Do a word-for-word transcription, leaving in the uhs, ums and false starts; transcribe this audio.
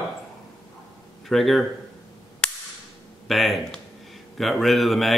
Trigger, bang. Got rid of the mag.